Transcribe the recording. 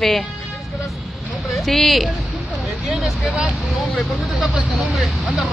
Sí. Me tienes que dar tu nombre. ¿Por qué te tapas tu nombre? Anda.